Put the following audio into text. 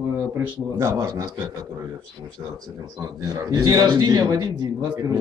пришло. Да, важный аспект, который мы всегда акцентируем, что у нас день рождения. И день рождения в один день, 21.